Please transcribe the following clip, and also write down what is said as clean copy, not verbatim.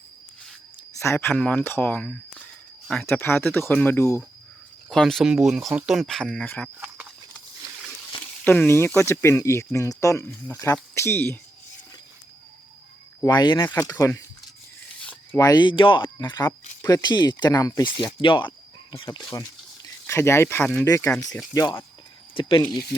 สายพันธุ์หมอนทอง อาจจะพาทุกๆคนมาดูความสมบูรณ์ของต้นพันธุ์นะครับ ต้นนี้ก็จะเป็นอีกหนึ่งต้นนะครับที่ไว้นะครับทุกคน ไว้ยอดนะครับ เพื่อที่จะนำไปเสียบยอดนะครับทุกคน ขยายพันธุ์ด้วยการเสียบยอด จะเป็นอีก